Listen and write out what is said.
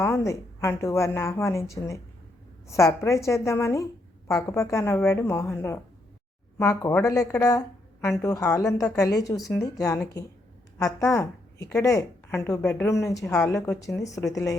బాగుంది అంటూ వారిని ఆహ్వానించింది. సర్ప్రైజ్ చేద్దామని పక్కపక్క నవ్వాడు మోహన్ రావు. మా కోడలెక్కడా అంటూ హాల్ అంతా కలిగి చూసింది జానకి. అత్త ఇక్కడే అంటూ బెడ్రూమ్ నుంచి హాల్లోకి వచ్చింది శృతిలయ.